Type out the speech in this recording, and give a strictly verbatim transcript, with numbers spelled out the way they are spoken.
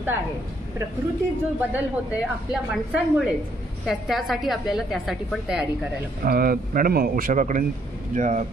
आहे. प्रकृतीत जो बदल होतोय आपल्या माणसांमुळेच, त्या त्यासाठी आपल्याला त्यासाठी पण तयारी करायला पाहिजे. अ, मॅडम, उषा काकडें ज्या.